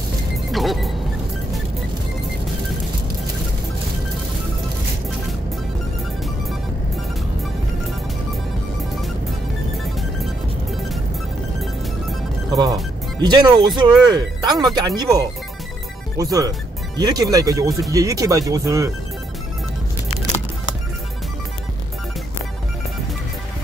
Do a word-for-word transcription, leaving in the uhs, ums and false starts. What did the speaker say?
봐봐. 이제는 옷을 딱 맞게 안 입어. 옷을 이렇게 입는다니까. 이제 옷을 이제 이렇게 입어야지 옷을.